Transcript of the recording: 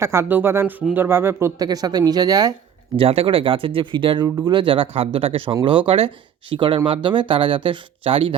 খাদ্য উপাদান সুন্দরভাবে প্রত্যেকের সাথে মিশে যায়, যাতে করে গাছের যে ফিডার রুটগুলো যারা খাদ্যটাকে সংগ্রহ করে শিকড়ের মাধ্যমে, তারা যাতে চারিধারে।